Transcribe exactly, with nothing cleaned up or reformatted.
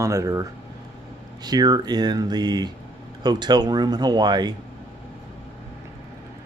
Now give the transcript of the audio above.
Monitor here in the hotel room in Hawaii.